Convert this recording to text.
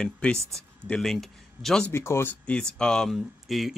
And paste the link. Just because it's a